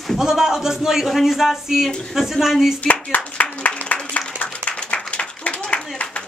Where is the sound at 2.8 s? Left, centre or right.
Left.